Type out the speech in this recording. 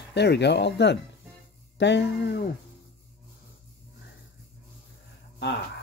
There we go, all done. Down. Ah.